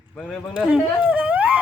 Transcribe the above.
เบิ่งเด้อเบิ่งเด้อ